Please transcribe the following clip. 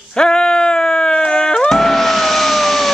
Hey!